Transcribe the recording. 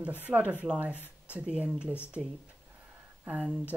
The Flood of Life to the Endless Deep. And